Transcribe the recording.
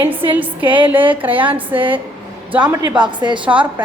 Pencil, scale, crayons, geometry box, sharpener.